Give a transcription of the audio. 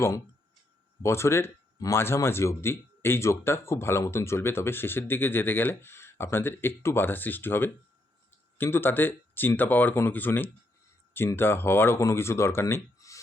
এবং বছরের মাঝামাঝি অবধি এই যোগটা খুব ভালো মতন চলবে। তবে শেষের দিকে যেতে গেলে আপনাদের একটু বাধা সৃষ্টি হবে, কিন্তু তাতে চিন্তা পাওয়ার কোনো কিছু নেই, চিন্তা হওয়ারও কোনো কিছু দরকার নেই।